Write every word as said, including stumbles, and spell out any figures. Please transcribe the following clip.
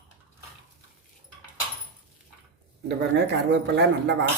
இந்த பாருங்கள், கருவேப்பிலை நல்லா வாசம்.